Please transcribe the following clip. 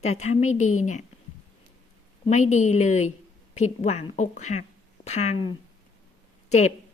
แต่ถ้าไม่ดีเนี่ย ไม่ดีเลย ผิดหวังอกหัก พัง เจ็บ